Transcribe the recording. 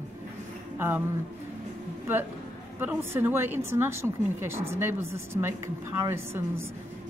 But also, in a way, international communications enables us to make comparisons.